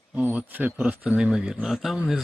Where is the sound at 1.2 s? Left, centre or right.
Centre.